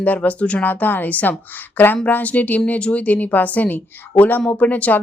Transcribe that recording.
વસ્તુ જણાતા આ ઇસમ ક્રાઇમ બ્રાન્ચની ટીમને જોઈ તેની પાસેની ઓલા મોપેડને ચાલુ.